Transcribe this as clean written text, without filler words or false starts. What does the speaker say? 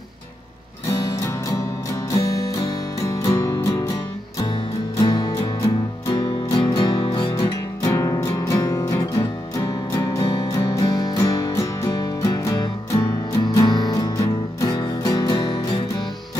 (no speech)